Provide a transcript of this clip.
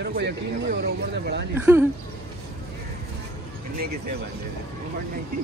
मेरे को यकीन नहीं हो रहा, उमर ने बढ़ा ली। कितने किसने बांधे थे?